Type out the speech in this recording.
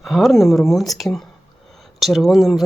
Гарним румунським червоним.